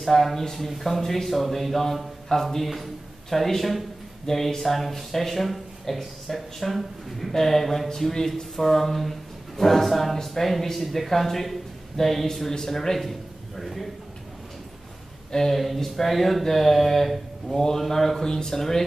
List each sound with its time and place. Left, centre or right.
0.0 s a man's voice: centre
15.3 s speech: centre
18.2 s speech: centre